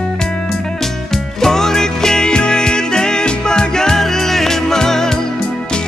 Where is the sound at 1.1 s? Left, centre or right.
Centre.